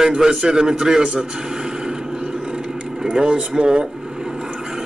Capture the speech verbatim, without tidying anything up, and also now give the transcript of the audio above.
Dvajset sedemintrideset. Danes smo.